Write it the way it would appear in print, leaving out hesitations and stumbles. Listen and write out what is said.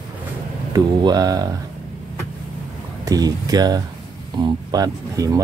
2, 3, 4, 5.